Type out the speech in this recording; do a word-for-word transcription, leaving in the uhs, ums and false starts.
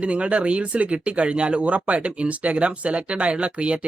നിങ്ങളുടെ റീൽസിൽ കിട്ടിക്കഴിഞ്ഞാൽ ഉറപ്പായിട്ടും ഇൻസ്റ്റാഗ്രാം സെലക്ടഡ് ആയിട്ടുള്ള ക്രിയേറ്റേഴ്സ്.